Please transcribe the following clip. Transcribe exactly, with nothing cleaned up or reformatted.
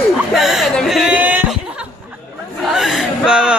Bye.